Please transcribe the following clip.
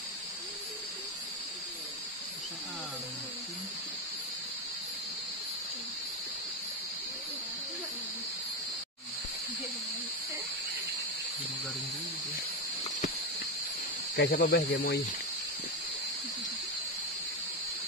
Susah amat sih. Jadi garing dulu deh. Kayak siapa beh Gemoy?